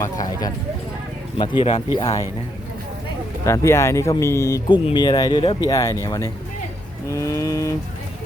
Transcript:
มาขายกัน มาที่ร้านพี่อายนะ ร้านพี่อายนี่เขามีกุ้งมีอะไรด้วยเด้อพี่อายเนี่ยวันนี้